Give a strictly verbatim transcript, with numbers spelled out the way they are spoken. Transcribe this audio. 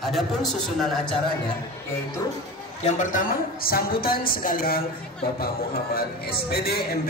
Adapun susunan acaranya yaitu yang pertama, sambutan sekalian Bapak Muhammad S P D M.